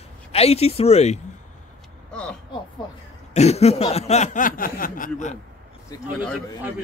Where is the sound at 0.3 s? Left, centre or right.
Left.